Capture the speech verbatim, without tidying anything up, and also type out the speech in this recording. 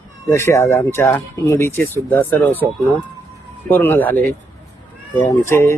जसे आज आमच्या मुलीचे सुद्धा सर्व स्वप्न पूर्ण झाले. हे आमचे.